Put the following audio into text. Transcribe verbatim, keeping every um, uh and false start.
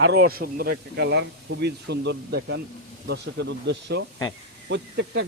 আরো সুন্দর একটা কালার, খুবই সুন্দর, দেখান দর্শকের উদ্দেশ্য। হ্যাঁ। প্রত্যেকটা।